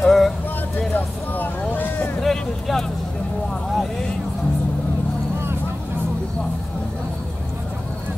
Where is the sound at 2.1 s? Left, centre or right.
Centre.